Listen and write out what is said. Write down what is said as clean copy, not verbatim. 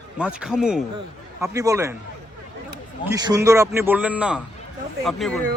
মাছ খামু। আপনি বলেন, কি সুন্দর আপনি বললেন না, আপনি বলেন।